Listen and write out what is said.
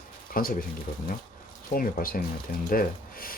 간섭이 생기거든요. 소음이 발생이 되는데.